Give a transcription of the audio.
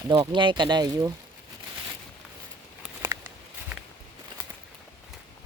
ดอกใหญ่ก็ได้อยู่